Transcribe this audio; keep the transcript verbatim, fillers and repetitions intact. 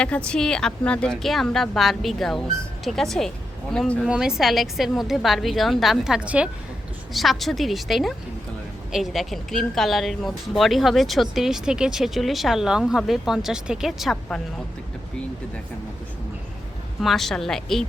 দেখাচ্ছি আপনাদেরকে আমরা বারবি গাউন, ঠিক আছে? মোমেস অ্যালেক্সের মধ্যে বারবি গাউন, দাম থাকছে সাতশো তিরিশ, তাই না? এই যে দেখেন, ক্রিম কালারের মধ্যে, বডি হবে ছত্রিশ থেকে ছেচল্লিশ আর লং হবে পঞ্চাশ থেকে ছাপ্পান্ন। প্রত্যেকটা প্রিন্ট দেখার মতো সুন্দর। মাশাল্লাহ, এই।